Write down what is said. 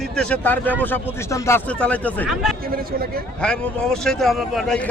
নির্দেশে তার ব্যবসা প্রতিষ্ঠান দাসতে চালাইতেছে। কে মেরেছে ওনাকে? হ্যাঁ, অবশ্যই তো আমরা।